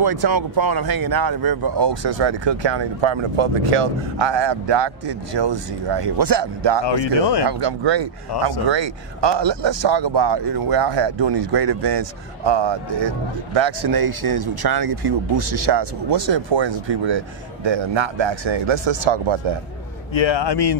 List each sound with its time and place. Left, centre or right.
0.0 s speech: right
6.8 s speech: left
7.4 s speech: right
8.3 s speech: left
8.6 s a man's voice: right
20.2 s speech: left